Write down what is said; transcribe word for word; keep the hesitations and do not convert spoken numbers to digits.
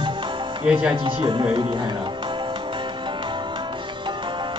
因为现在机器人越来越厉害了。